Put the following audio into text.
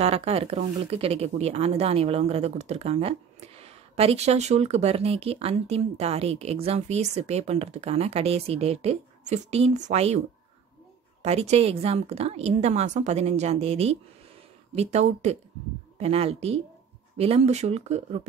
தாரக்கா இருக்கிறவங்களுக்கு கிடைக்கக்கூடிய அனுதானம் எவ்வளோங்கிறத கொடுத்துருக்காங்க. பரீட்சா ஷுல்க் பர்னேக்கு அந்திம் தாரீக், exam fees pay பண்ணுறதுக்கான கடைசி டேட்டு 15/5. பரீட்சை எக்ஸாமுக்கு தான் இந்த மாதம் 15ஆம் தேதி, வித்தவுட்டு பெனால்ட்டி. விளம்பு ஷுல்க்.